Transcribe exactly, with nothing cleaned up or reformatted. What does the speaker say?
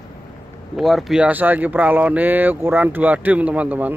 Luar biasa iki pralone ukuran dua dim, teman-teman.